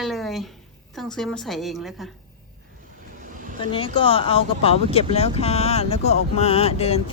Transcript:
เลยต้องซื้อมาใส่เองเลยค่ะ ตอนนี้ก็เอากระเป๋าไปเก็บแล้วค่ะ แล้วก็ออกมาเดิน